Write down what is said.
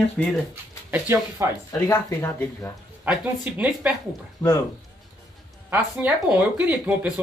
Minha filha. É Tião que faz. Ele já fez a dele já. Aí tu nem se preocupa. Não. Assim é bom. Eu queria que uma pessoa.